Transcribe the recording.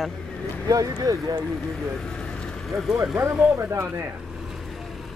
Yeah, you're good. Yeah, you're good. You're good. Run them over down there.